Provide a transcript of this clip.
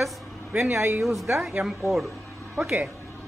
When I use the M code. Okay.